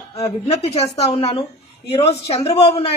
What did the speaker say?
విజ్ఞప్తి చేస్తా ఉన్నాను. ఈ రోజు చంద్రబాబు నాయుడు.